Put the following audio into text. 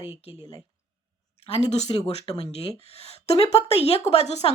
केलेलं आहे. आणि दुसरी गोष्ट म्हणजे तुम्ही फक्त एक बाजू सांग.